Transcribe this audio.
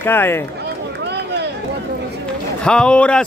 Cae. Ahora.